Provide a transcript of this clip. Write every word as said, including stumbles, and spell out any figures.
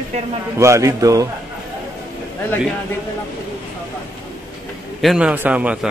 Valid oh. Di. Yan mga kasama.